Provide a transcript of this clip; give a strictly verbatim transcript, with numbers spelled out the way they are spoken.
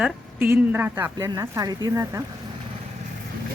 तीन राहतं आपल्याला, साडेतीन राहतं.